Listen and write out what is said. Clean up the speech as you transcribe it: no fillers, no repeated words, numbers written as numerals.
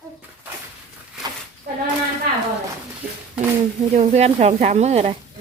ไปนอนนานป้าบ่เลย อยู่เพื่อนสองสามมื้อเลย